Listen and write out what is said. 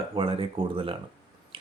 വളരെ കൂടുതലാണ്.